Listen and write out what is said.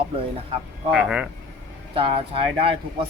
เลยนะครับ ก็ อ่าฮะ จะใช้ได้ทุกวั